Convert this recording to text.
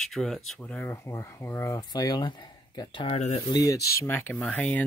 Struts, whatever, were failing. Got tired of that lid smacking my hand.